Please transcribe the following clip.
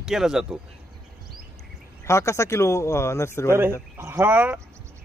केला जातो. हा कसा किलो नर्सरी? तर हा.